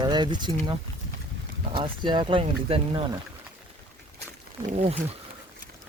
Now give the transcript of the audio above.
അതായത് ചിങ്ങം ലാസ്റ്റ് ആ ക്ലൈമറ്റിൽ തന്നെ ആണ്. ഓഹോ.